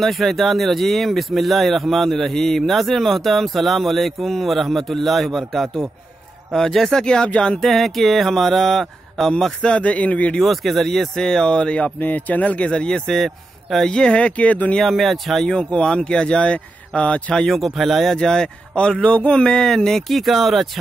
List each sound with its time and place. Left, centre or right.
0.0 s speech: centre
7.5 s speech: centre
9.6 s speech: left
9.8 s speech: left
10.4 s speech: centre; by 11.9 s left
12.0 s speech: left
12.9 s a man's voice: centre
13.8 s speech: left
14.1 s speech: left
14.8 s speech: centre
15.4 s speech: centre
17.5 s speech: centre
18.1 s speech: centre
19.8 s speech: centre